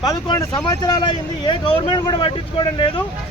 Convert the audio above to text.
11 సంవత్సరాలు అయింది, ఏ గవర్నమెంట్ కూడా పట్టించుకోవడం లేదు.